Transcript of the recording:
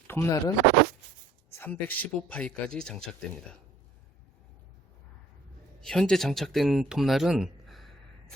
톱날은 315파이까지 장착됩니다. 현재 장착된 톱날은